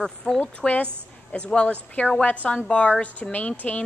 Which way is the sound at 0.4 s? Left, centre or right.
Left.